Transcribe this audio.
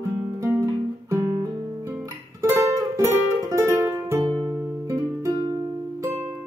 (no speech)